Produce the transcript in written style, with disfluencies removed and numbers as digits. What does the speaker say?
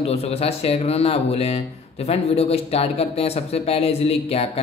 दोस्तों के साथ शेयर करना ना भूलें। तो फ्रेंड वीडियो को स्टार्ट करते हैं। सबसे पहले इजीली क्या करना।